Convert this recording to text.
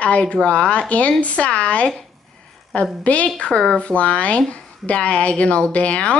I draw inside a big curved line diagonal down.